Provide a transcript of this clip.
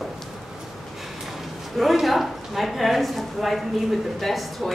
Growing up, my parents have provided me with the best toys.